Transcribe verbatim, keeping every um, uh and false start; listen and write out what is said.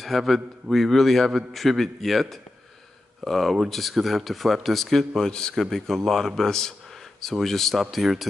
Haven't we really haven't trimmed it yet. Uh, we're just gonna have to flap disc it, but it's just gonna make a lot of mess. So we just stopped here today.